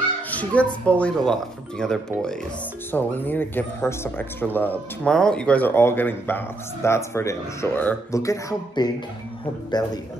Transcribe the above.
She gets bullied a lot from the other boys, so we need to give her some extra love. Tomorrow, you guys are all getting baths. That's for damn sure. Look at how big her belly is.